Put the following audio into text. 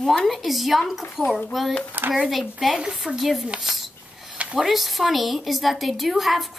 One is Yom Kippur, where they beg forgiveness. What is funny is that they do have